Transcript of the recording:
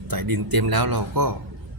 ใส่ดินเต็มแล้วเราก็